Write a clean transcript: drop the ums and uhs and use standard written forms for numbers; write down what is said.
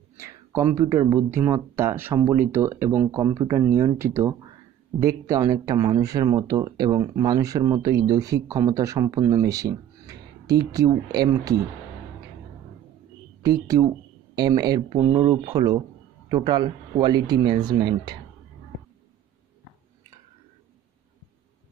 Computer বুদ্ধিমত্তা সম্বলিত এবং কম্পিউটার নিয়ন্ত্রিত, দেখতে অনেকটা মানুষের মতো এবং মানুষের মতোই দৈহিক ক্ষমতা সম্পন্ন মেশিন। TQM কি? TQM এর পূর্ণরূপ হল total quality management.